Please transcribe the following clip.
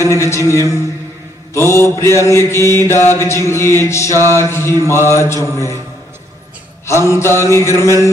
Kejing im to priang yeki da kejing i sha ki ma jong me hang tangi kermen.